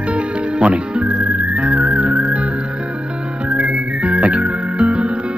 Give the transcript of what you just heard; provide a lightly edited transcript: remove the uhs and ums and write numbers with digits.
Morning. Thank you.